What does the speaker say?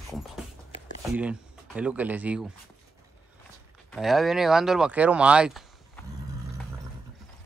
Compa. Miren, es lo que les digo. Allá viene llegando el vaquero Mike.